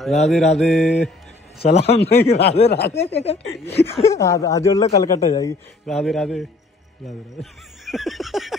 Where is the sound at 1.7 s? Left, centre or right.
Centre.